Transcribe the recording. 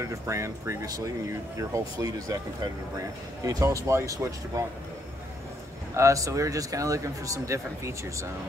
Competitive brand previously, and your whole fleet is that competitive brand. Can you tell us why you switched to Broncolor? So we were just kind of looking for some different features.